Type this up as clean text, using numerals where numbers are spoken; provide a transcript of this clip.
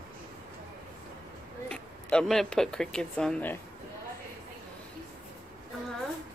I'm gonna put crickets on there. Uh-huh.